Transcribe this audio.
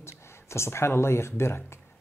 فسبحان الله يخبرك.